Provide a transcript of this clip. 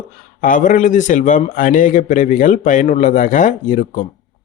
அவர்களது செல்வம் அநேக பிறவிகள் பயனுள்ளதாக இருக்கும்.